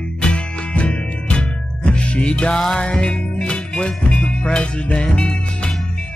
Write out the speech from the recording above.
She dined with the president.